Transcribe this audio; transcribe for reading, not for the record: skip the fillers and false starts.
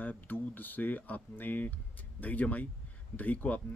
दूध से आपने दही जमाई, दही को आपने।